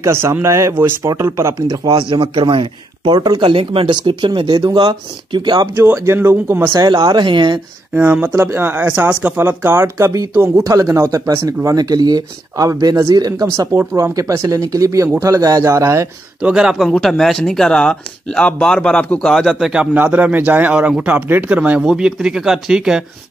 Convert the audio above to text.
का सामना है, वो इस पोर्टल पर अपनी दरख्वास्त जमा करवाएं। पोर्टल का लिंक मैं डिस्क्रिप्शन में दे दूंगा, क्योंकि आप जो जिन लोगों को मसाइल आ रहे हैं, मतलब एहसास कफालत कार्ड का भी तो अंगूठा लगना होता है पैसे निकलवाने के लिए, अब बेनज़ीर income support programme के पैसे लेने के लिए भी अंगूठा लगाया जा रहा है। तो अगर आपका अंगूठा मैच नहीं कर रहा, आप बार बार आपको कहा जाता है कि आप नादरा में जाएँ और अंगूठा अपडेट करवाएँ, वो भी एक तरीके का ठीक है।